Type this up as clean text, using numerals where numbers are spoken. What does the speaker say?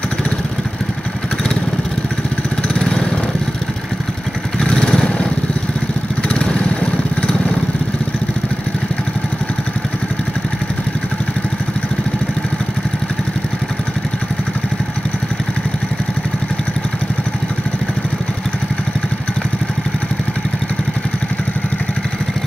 (no speech)